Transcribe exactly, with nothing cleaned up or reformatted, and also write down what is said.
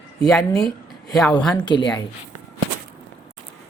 यांनी हे आवाहन केले आहे.